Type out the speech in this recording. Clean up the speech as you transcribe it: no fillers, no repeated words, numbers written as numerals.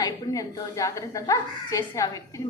నైపుణ్యంతో జాగ్రత్తగా చేసే ఆ వ్యక్తిని.